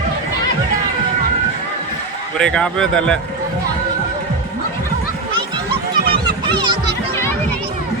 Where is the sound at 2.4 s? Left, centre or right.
Centre.